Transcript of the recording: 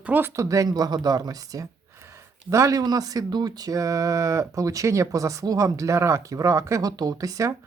Просто день благодарності. Далі у нас ідуть получення по заслугам для раків. Раки, готовтеся.